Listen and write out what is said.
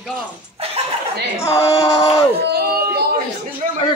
Oh!